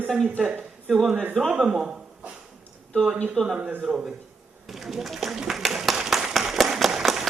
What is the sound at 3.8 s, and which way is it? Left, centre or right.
Speech, centre.